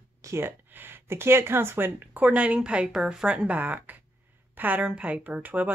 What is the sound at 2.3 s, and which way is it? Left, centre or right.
Speech, centre.